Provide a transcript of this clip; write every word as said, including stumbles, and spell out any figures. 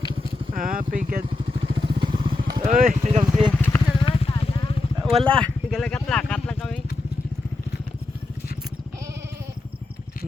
Ah, pigad. Uy, gabi. Wala, galakat-lakat lang kami.